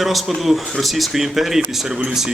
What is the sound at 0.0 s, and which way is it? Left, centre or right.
Speech, centre.